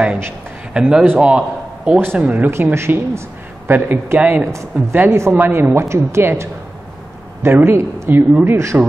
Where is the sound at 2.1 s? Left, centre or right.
Centre.